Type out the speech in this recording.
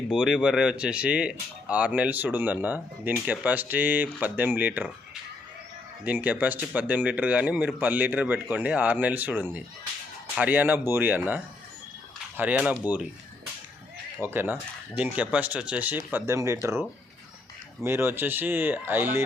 బూరి బర్రె వచ్చేసి 6 నెలలు సుడుందన్న. దీని కెపాసిటీ 18 లీటర్. దీని కెపాసిటీ 18 లీటర్ కానీ మీరు 10 లీటర్ పెట్టుకోండి. 6 నెలలు సుడుంది. హర్యానా బూరి అన్న, హర్యానా బూరి, ఓకేనా. దీని కెపాసిటీ వచ్చేసి 18 లీటరు. మీరు వచ్చేసి 5.